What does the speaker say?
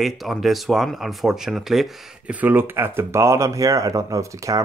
On this one, unfortunately. If you look at the bottom here, I don't know if the camera